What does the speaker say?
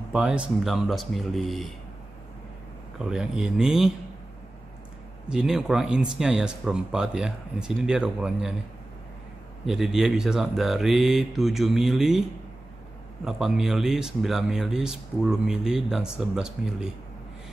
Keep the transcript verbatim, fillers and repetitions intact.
Sampai sembilan belas mili. Kalau yang ini, di sini ukuran inchnya ya, seperempat ya. Di sini dia ada ukurannya nih. Jadi dia bisa dari tujuh mili, delapan mili, sembilan mili, sepuluh mili, dan sebelas mili.